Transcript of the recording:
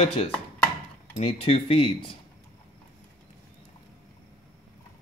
Switches. You need two feeds.